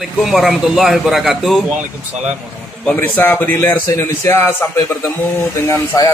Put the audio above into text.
Assalamualaikum warahmatullahi wabarakatuh. Waalaikumsalam warahmatullahi. Pemirsa Bediler se-Indonesia, sampai bertemu dengan saya.